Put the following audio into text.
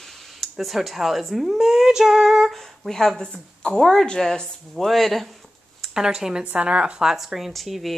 This hotel is major. We have this gorgeous wood entertainment center, a flat screen TV.